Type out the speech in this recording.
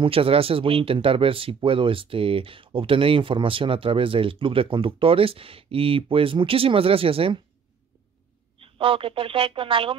Muchas gracias. Voy a intentar ver si puedo obtener información a través del Club de Conductores. Y pues muchísimas gracias, ¿eh? Ok, perfecto. ¿En algo